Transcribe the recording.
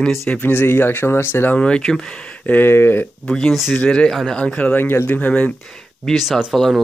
Hepinize iyi akşamlar. Selamünaleyküm. Bugün sizlere hani Ankara'dan geldim, hemen bir saat falan oldu.